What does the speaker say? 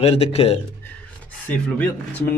غير داك السيف الأبيض. نتمنى.